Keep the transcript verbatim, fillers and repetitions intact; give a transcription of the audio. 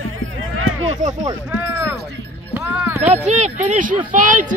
Four, four, four. That's it. Finish your fights.